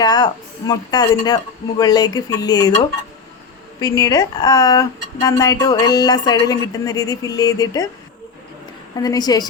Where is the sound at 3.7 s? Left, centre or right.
Centre.